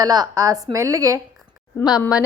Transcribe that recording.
ಅಲ್ಲ, ಆ ಸ್ಮೆಲ್ಗೆ ನಮ್ಮ ಮನೆ.